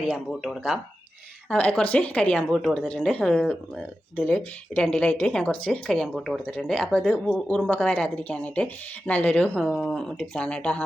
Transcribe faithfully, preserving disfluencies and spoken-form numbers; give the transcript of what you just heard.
കരിയാമ്പൂ ഇട്ട് കൊടുക്കാം. കുറച്ച് കരിയാമ്പൂ ഇട്ട് കൊടുത്തിട്ടുണ്ട്. ഇതിൽ രണ്ടിലായിട്ട് ഞാൻ കുറച്ച് കരിയാമ്പൂ ഇട്ട് കൊടുത്തിട്ടുണ്ട്. അപ്പോൾ ഇത് ഉറുമ്പൊക്കെ വരാതിരിക്കാനായിട്ട് നല്ലൊരു ടിപ്സാണ് കേട്ടോ.